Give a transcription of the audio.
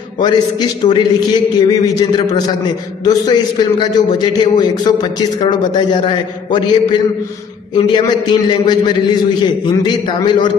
और इसकी स्टोरी लिखी है केवी विजेंद्र प्रसाद ने। दोस्तों इस फिल्म का जो बजट है वो 125 करोड़ बताया जा रहा है और ये फिल्म इंडिया में 3 लैंग्वेज में रिलीज हुई है, हिंदी, तमिल और